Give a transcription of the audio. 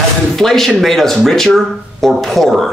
Has inflation made us richer or poorer?